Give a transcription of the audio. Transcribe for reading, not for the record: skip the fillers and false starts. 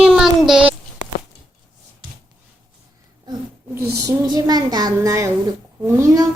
심심한데 안 나요. 우리 공인원.